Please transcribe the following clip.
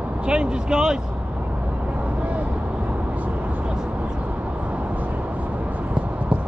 Changes, guys.